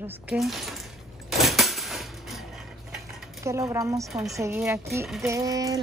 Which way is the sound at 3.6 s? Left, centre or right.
Centre.